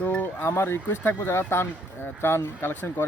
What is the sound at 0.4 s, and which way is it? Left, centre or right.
Speech, left.